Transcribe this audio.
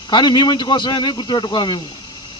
కానీ మీ మంచి కోసమే అని గుర్తుపెట్టుకోవాలి మేము.